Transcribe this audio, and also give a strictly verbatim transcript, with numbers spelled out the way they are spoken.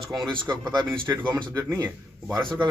कांग्रेस का पता भी नहीं, state government subject नहीं है, वो भारत सरकार।